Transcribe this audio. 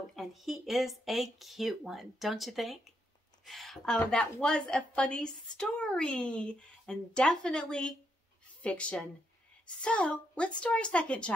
And he is a cute one, don't you think? Oh, that was a funny story and definitely fiction. So let's do our second job.